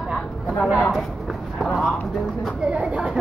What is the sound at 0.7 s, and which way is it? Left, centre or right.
Speech, centre.